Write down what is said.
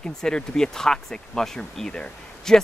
Considered to be a toxic mushroom either. Just